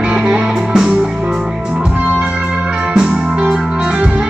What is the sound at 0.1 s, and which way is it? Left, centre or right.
Music, centre.